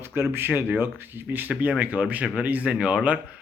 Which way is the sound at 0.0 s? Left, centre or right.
Right.